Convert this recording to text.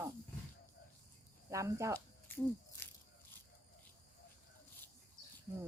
ลำเจ้า